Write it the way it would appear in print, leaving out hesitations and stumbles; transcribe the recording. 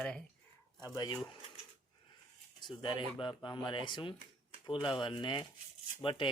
આ બાજુ સુધારે બાપા અમારે શું ફુલાવર ને.